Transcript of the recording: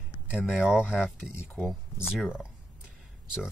And they all have to equal 0. So